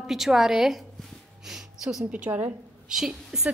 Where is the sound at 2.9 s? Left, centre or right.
Centre.